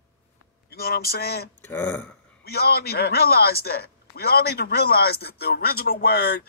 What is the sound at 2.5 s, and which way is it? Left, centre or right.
A man's voice, left.